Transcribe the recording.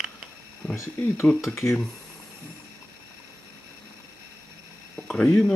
Ось, і тут такі Україна.